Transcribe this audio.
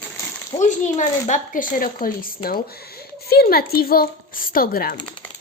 Później mamy babkę szerokolistną, firma Tivo 100 gram.